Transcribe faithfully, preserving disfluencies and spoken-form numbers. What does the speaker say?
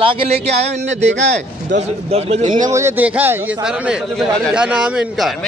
के लेके आया हूँ, इनने देखा है, दस दस बजे इनने मुझे देखा है, ये सर ने, क्या नाम है इनका?